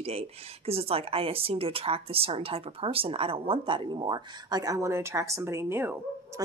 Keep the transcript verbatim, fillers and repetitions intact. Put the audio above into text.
Date, because it's like I seem to attract this certain type of person. I don't want that anymore. Like, I want to attract somebody new.